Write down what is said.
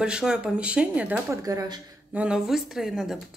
Большое помещение, да, под гараж, но оно выстроено, да,